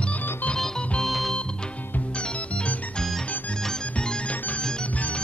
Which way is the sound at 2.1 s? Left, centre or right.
Left.